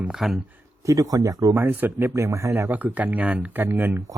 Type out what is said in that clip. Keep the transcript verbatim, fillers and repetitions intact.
ำคัญ ที่ทุกคนอยากรู้มากที่สุดเรียบเรียงมาให้แล้วก็คือการงาน การเงิน